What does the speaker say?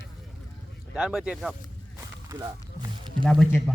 อาจารย์เบอร์ 7ครับ จุฬา จุฬาเบอร์ 7บ่